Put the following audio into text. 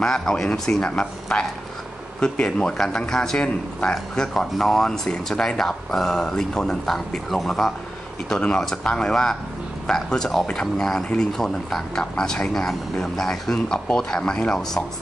ารถเอา NFC นะมาแตะ เพื่อเปลี่ยนโหมดการตั้งค่าเช่น แตะเพื่อก่อนนอนเสียงจะได้ดับ ริงโทนต่างๆ ปิดลง แล้วก็อีกตัวหนึ่งเราจะตั้งไว้ว่า แตะเพื่อจะออกไปทำงานให้ริงโทนต่างๆ กลับมาใช้งานเหมือนเดิมได้ซึ่ง Oppo แถมมาให้เรา2